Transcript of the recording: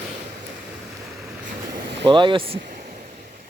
Kolay gelsin.